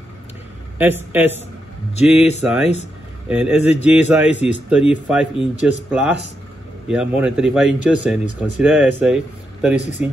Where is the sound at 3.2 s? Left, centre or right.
Centre.